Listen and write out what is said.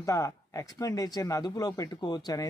ఎక్స్పెండిచర్ని అదుపులో పెట్టుకోవచ్చు అనేది.